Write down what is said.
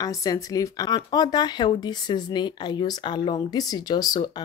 and scent leaf and other healthy seasoning I use along. This is just so